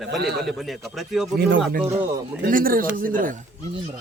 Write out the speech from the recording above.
ಬನ್ನಿ ಬನ್ನಿ ಬನ್ನಿ ಅಕ್ಕ. ಪ್ರತಿಯೊಬ್ಬರು ಅಕ್ಕವರು ಮುಂದೆ ನಿಂತು ತೋರಿಸ್ತಿದ್ದಾರೆ.